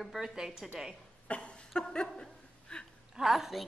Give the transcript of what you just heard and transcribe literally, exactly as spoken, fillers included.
Birthday today. Huh? I think.